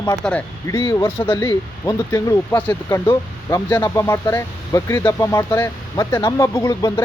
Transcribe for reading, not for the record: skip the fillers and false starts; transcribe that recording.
ಮಾಡ್ತಾರೆ. ಇಡೀ ವರ್ಷದಲ್ಲಿ ಒಂದು ತಿಂಗಳು ಉಪವಾಸ ಇದ್ಕೊಂಡು ರಂಜಾನ್ ಹಬ್ಬ ಮಾಡ್ತಾರೆ, ಬಕ್ರೀದ್ ಹಬ್ಬ ಮಾಡ್ತಾರೆ. ಮತ್ತು ನಮ್ಮ ಹಬ್ಬಗಳಿಗೆ ಬಂದರೆ.